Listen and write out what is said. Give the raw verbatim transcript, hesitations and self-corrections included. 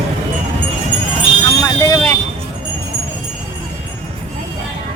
అమ్మ దిగవే.